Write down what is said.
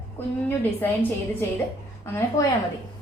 കുഞ്ഞു ഡിസൈൻ ചെയ്ത് ചെയ്ത് അങ്ങനെ പോയാൽ മതി.